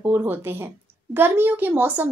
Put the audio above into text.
होते हैं। गर्मियों के मौसम।